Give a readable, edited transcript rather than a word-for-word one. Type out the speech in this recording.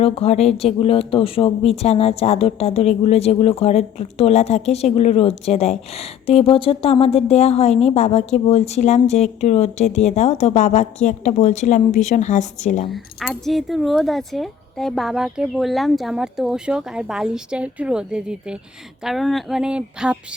ঘরের যেগুলো তোষক, বিছানা, চাদর টাদর এগুলো যেগুলো ঘরে তোলা থাকে সেগুলো রোদ্রে দেয়। তো এবছর তো আমাদের দেয়া হয়নি। বাবাকে বলছিলাম যে একটু রোদ্রে দিয়ে দাও, তো বাবা কি একটা বলছিল, আমি ভীষণ হাসছিলাম। আজ যেহেতু রোদ আছে তাই বাবাকে বললাম যে আমার তোষক আর বালিশটা একটু রোদে দিতে, কারণ মানে।